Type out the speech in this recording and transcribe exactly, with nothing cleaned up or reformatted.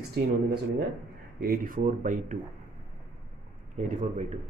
Sixteen வந்து என்ன சொல்லுங்க? Eighty four by two, eighty four by two.